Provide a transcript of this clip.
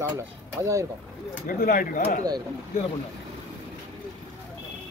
ஆகல, அது ஆயிருக்கும். எடுத்துலாம் ஆயிட்டு இருக்கா? எடுத்தது ஆயிருக்கும். இதில் பண்ண.